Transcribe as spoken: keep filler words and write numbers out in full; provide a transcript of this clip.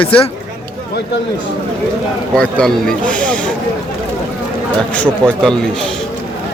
হয়েছে? পঁয়তাল্লিশ, একশো পঁয়তাল্লিশ।